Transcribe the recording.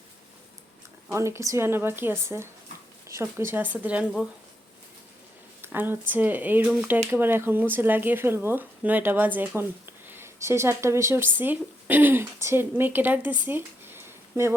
অনেক কিছুই আনা বাকি আছে, সব কিছু আস্তে ধীরে আনবো। আর হচ্ছে এই রুমটা একেবারে এখন মুছে লাগিয়ে ফেলবো। 9টা বাজে এখন, সেই 7টা বেশি উঠছি। মেয়েকে ডাক দিছি, মেয়ে।